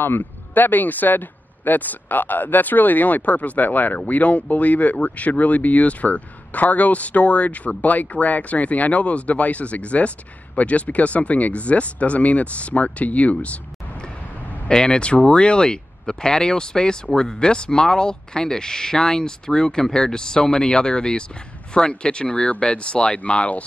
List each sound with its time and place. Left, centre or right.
0.0 s speech: left
14.7 s speech: centre